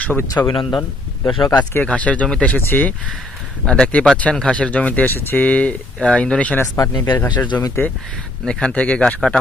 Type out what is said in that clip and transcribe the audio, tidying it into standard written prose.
শুভেচ্ছা অভিনন্দন। দর্শক, আজকে ঘাসের জমিতে এসেছি। দেখতেই পাচ্ছেন ঘাসের জমিতে এসেছি, ইন্দোনেশিয়ান স্মার্ট নেপিয়ার ঘাসের জমিতে। এখান থেকে ঘাস কাটা।